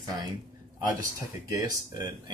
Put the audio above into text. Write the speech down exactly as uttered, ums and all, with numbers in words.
Thing. I just take a guess at